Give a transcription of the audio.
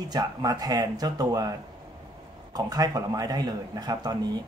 จะมาแทนเจ้าตัว ของค่ายผลไม้ได้เลยนะครับตอนนี้